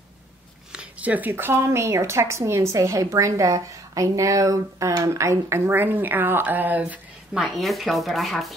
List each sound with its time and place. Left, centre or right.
0.7 s a woman's voice: centre
6.8 s speech: centre